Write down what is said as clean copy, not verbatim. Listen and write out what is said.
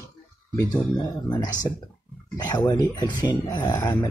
بدون ما نحسب حوالي 2000 عامل.